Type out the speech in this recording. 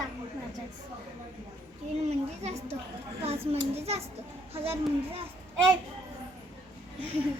तीन म्हणजे जास्त, पाच म्हणजे जास्त, हजार म्हणजे जास्त. ए.